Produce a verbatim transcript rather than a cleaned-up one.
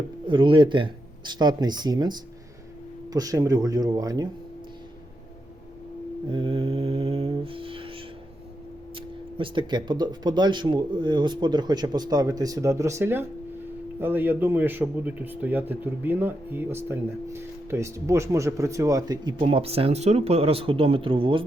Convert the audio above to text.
Рулити штатний Siemens по шим регулюванню. Е, Ось таке. Подо- В подальшому е, господар хоче поставити сюди дроселя, але я думаю, що будуть тут стояти турбіна і остальне. Тобто Bosch може працювати і по MAP-сенсору, по розходометру воздуху.